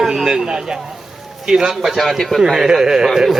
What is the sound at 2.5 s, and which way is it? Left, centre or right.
Speech, centre.